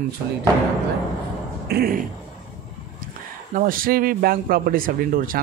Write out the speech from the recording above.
சொல்லிக்கிட்டு நம்ம Srivi bank properties அப்படின்ற ஒரு சேனல்.